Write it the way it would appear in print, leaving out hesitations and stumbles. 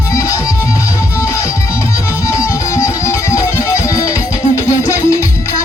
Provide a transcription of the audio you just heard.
তুমি যদি।